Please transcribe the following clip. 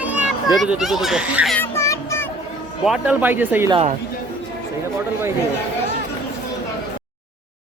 देतो देतो देतो देतो. बॉटल पाहिजे सईला, सईला बॉटल पाहिजे.